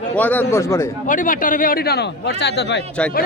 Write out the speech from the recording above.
কয় দাঁত বস পারে? ওটি মাঠ টানবে, ওটি টানো, ওর চার দাঁত ভাই। চার।